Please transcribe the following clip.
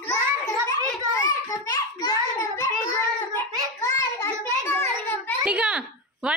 Golgappe, golgappe, golgappe, golgappe, golgappe.